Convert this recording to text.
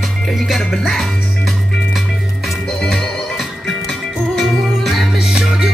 Girl, you gotta relax. Ooh, let me show you.